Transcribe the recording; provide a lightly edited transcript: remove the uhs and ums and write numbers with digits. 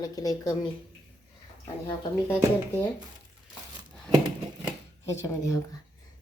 की लय कमी. आणि ह्या का मी काय करते ह्याच्यामध्ये, हो का.